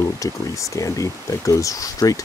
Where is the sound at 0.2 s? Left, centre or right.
Left.